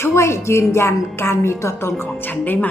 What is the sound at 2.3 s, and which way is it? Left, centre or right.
Speech, left.